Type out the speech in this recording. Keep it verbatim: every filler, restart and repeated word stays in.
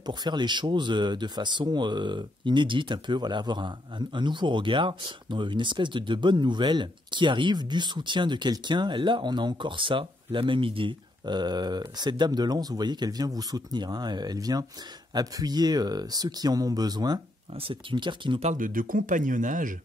Pour faire les choses de façon euh, inédite, un peu, voilà, avoir un, un, un nouveau regard, une espèce de, de bonne nouvelle qui arrive, du soutien de quelqu'un. Là, on a encore ça, la même idée. Euh, cette dame de lance, vous voyez qu'elle vient vous soutenir, hein, elle vient appuyer euh, ceux qui en ont besoin. C'est une carte qui nous parle de, de compagnonnage.